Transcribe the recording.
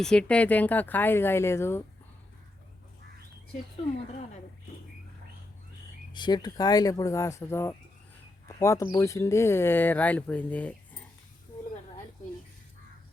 ఈ చెట్టు అయితే ఇంకా కాయలు కాయలేదు. చెట్టు ముదరాలేదు. చెట్టు కాయలు ఎప్పుడు కాస్తుందో. పూత పూసింది, రాలిపోయింది. పూలు కూడా రాలిపోయినాయి.